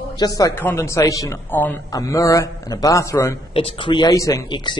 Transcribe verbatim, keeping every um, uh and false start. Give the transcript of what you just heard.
Just like condensation on a mirror in a bathroom, it's creating excess.